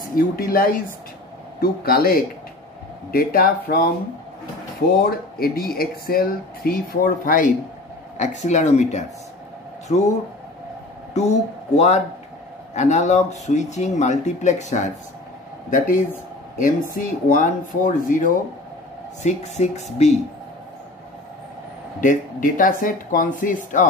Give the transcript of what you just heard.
Utilized to collect data from 4 ADXL345 accelerometers through two quad analog switching multiplexers, that is MC14066B. Dataset consists of